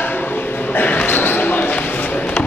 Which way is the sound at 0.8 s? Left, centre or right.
Left.